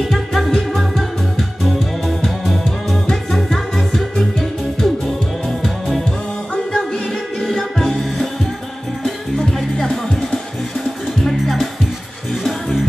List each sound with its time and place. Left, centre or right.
0.1 s music: centre
7.4 s music: centre
9.4 s music: centre
11.3 s music: centre